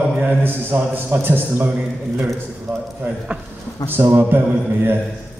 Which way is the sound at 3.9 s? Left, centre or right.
Right.